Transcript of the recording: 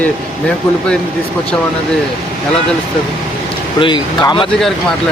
మేము కూలిపోయింది తీసుకొచ్చామనేది ఎలా తెలుస్తుంది? ఇప్పుడు ఈ కామత్ గారికి మాట్లాడు.